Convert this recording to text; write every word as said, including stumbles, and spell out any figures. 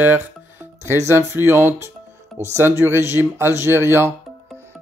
Très influente au sein du régime algérien.